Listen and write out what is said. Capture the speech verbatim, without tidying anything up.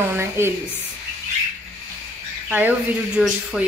Né? Eles. Aí o vídeo de hoje foi